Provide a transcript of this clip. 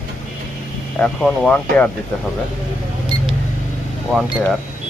এখন ওয়ান টেয়ার দিতে হবে, ওয়ান টেয়ার।